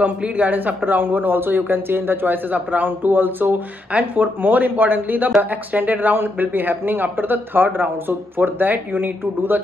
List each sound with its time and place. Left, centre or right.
0.0 s speech: right